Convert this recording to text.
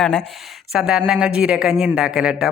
സാധാരണ ഞങ്ങൾ ജീരകക്കഞ്ഞി ഉണ്ടാക്കൽ കേട്ടോ.